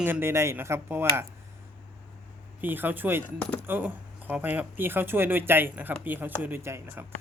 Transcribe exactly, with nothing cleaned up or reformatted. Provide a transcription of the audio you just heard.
เงินใดๆนะครับ เพราะว่า พี่เขาช่วยโอ้ขออภัยครับ พี่เขาช่วยด้วยใจนะครับ พี่เขาช่วยด้วยใจนะครับ